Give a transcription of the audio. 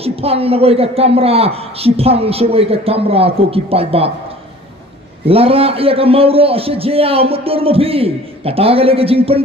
Shiphang na kawei ka kamra, shiphang sha kawei ka kamra ko ki paidbah. La rah ïa ka Mawroh sha Jaïaw, mutdur ma phi. Kata ka lei ka jingpyn